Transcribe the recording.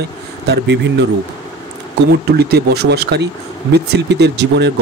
তার বিভিন্ন রূপ। কুমোরটুলিতে বসবাসকারী মৃৎশিল্পীদের জীবনের।